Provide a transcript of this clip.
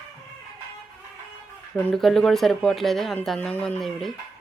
రెండు కళ్ళు కూడా సరిపోవట్లేదు, అంత అందంగా ఉంది ఈవిడ.